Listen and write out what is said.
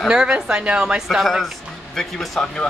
Nervous, I know, my stomach. Because Vicky was talking about